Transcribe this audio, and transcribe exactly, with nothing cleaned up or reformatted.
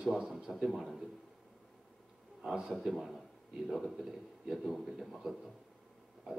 വിശ്വാസം സത്യമാണെങ്കിൽ ആ സത്യമാണ് ഈ ലോകത്തിലെ ഏറ്റവും വലിയ മഹത്വം.